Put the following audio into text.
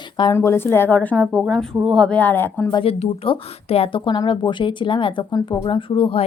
কারণ বলেছিল 11টার সময় প্রোগ্রাম শুরু হবে, আর এখন বাজে 2টো। তো এতক্ষণ আমরা বসেই ছিলাম, এতক্ষণ প্রোগ্রাম শুরু হয়।